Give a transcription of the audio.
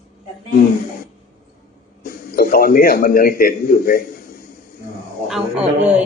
แบบแม่นั่นแหละ แต่ตอนนี้มันยังเห็นอยู่ไง เอาออกเลย